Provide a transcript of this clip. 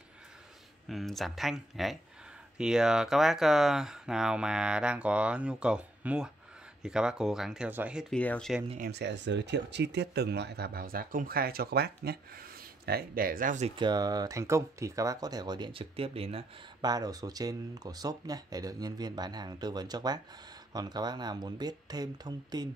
Giảm thanh đấy. Thì các bác nào mà đang có nhu cầu mua thì các bác cố gắng theo dõi hết video cho em nhé, em sẽ giới thiệu chi tiết từng loại và báo giá công khai cho các bác nhé. Đấy, để giao dịch thành công thì các bác có thể gọi điện trực tiếp đến ba đầu số trên của shop nhé, để được nhân viên bán hàng tư vấn cho các bác. Còn các bác nào muốn biết thêm thông tin.